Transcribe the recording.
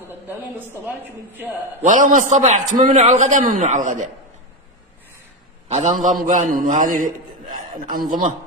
أنا ما اصطبحتش قلت. ولو ما اصطبحت ممنوع الغداء، ممنوع الغداء. هذا نظام قانون وهذه أنظمة.